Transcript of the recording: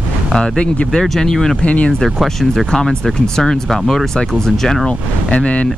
They can give their genuine opinions, their questions, their comments, their concerns about motorcycles in general, and then